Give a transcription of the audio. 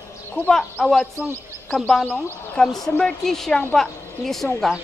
Koba Awatsüng kümbang nung küm 38 shirangba nisung ka.